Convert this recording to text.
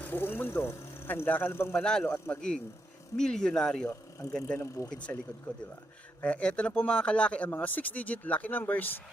Buong mundo, handa ka na bang manalo at maging milyonaryo? Ang ganda ng bukid sa likod ko, di ba? Kaya eto na po mga kalaki ang mga 6-digit lucky numbers.